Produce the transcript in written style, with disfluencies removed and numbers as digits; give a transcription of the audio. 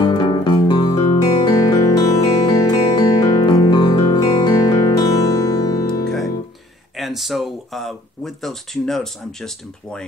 Okay, and so with those two notes, I'm just employing